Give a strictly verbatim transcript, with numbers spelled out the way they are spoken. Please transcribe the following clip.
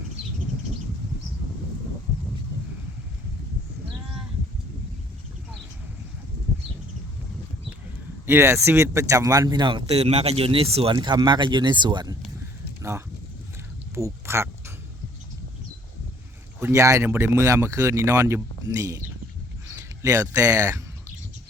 นี่แหละชีวิตประจำวันพี่น้อง ตื่นมาก็อยู่ในสวน ค่ำมาก็อยู่ในสวนเนาะ ปลูกผัก คุณยายเนี่ยบ่ได้เมือเมื่อคืนนี่นอนอยู่นี่ แล้วแต่